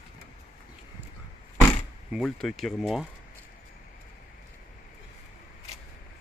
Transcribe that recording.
Мультикермо.